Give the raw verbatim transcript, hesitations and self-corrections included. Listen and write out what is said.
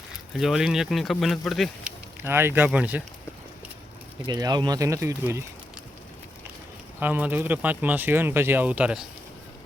હજી ઓલીની એકની ખબર નથી પડતી. આ એ ગાભણ છે કે આવ માથે નથી ઉતર્યું હજી. આ માથે ઉતરે, પાંચ માસી હોય ને પછી આ ઉતારે.